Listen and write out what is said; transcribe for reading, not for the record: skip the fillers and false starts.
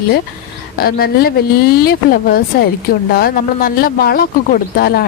നല്ല വലിയ ഫ്ലവേഴ്സ് ആയിരിക്കും ഉണ്ടാവുക. നമ്മൾ നല്ല വളമൊക്കെ കൊടുത്താലാണ്.